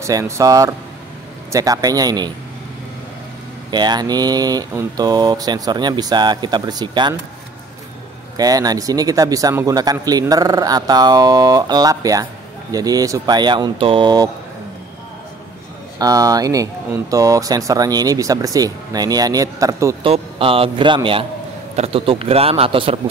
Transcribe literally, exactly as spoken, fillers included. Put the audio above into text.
Sensor C K P-nya ini. Oke ya, ini untuk sensornya bisa kita bersihkan. Oke, nah di sini kita bisa menggunakan cleaner atau elap ya. Jadi supaya untuk uh, ini untuk sensornya ini bisa bersih. Nah ini ya, ini tertutup uh, gram ya, tertutup gram atau serbuk.